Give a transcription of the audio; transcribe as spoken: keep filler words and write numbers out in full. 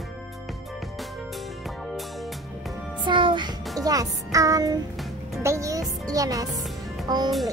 So yes, um, they use E M S only.